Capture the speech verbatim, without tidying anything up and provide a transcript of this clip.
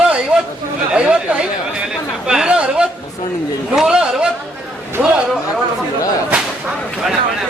ಐವತ್ತು, ಐವತ್ತೈದು, ನೂರ ಅರವತ್ತು, ನೂರ ಅರವತ್ತು, ನೂರ ಅರವತ್ತು.